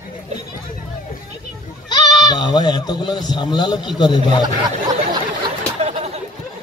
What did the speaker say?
বাবা এতগুলো সামলালো কি করে বাবা।